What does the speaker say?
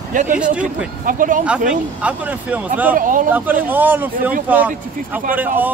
Yeah, the little kid. I've got it on film. I've got it on film as well. I've got it all on film. I've got it all on film. I've got it all.